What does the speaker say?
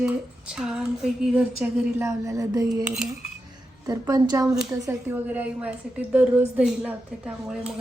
छानपैकी घरच्या घरी लावलेलं दही आहे ना, तर पंचामृतासाठी वगैरे आई माझ्यासाठी दररोज दही लावते, त्यामुळे मग.